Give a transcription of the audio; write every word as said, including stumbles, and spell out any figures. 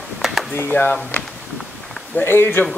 The, um, the age of